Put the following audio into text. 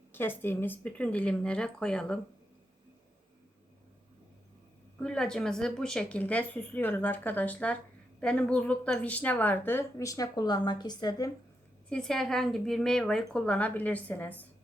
Kestiğimiz bütün dilimlere koyalım. Güllacımızı bu şekilde süslüyoruz arkadaşlar. Benim buzlukta vişne vardı. Vişne kullanmak istedim. Siz herhangi bir meyveyi kullanabilirsiniz.